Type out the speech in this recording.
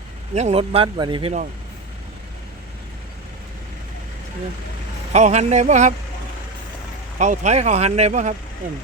ยังรถบัสบัดนี้พี่น้อง เขาหันได้บ่ครับ เขาถอยเขาหันได้บ่ครับ